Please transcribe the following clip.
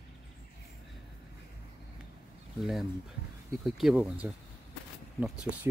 Lamp कि खोइ के पो भन्छ, not so.